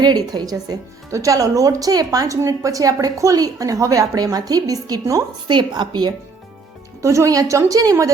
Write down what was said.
Ready થઈ જશે. તો ચાલો, લોટ છે એ 5 મિનિટ પછી આપણે ખોલી અને હવે આપણે એમાંથી બિસ્કિટનો શેપ આપીએ. તો જો અહીંયા ચમચીની મદદ.